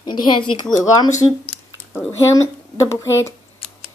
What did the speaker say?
And he has his little armor suit, a little helmet, double head.